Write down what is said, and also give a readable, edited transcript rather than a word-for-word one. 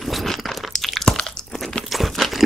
(no speech)